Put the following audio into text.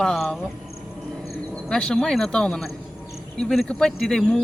പാവം വിഷമായിന്നാ തോന്നണേ. ഇവനക്ക് പറ്റിയതേ.